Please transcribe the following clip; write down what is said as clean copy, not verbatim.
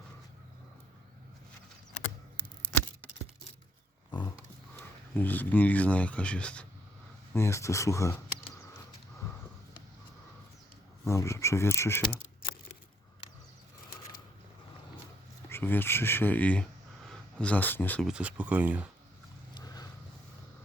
O, już zgnilizna jakaś jest. Nie jest to suche. Dobrze, przewietrzy się. Przewietrzy się i zaschnie sobie to spokojnie.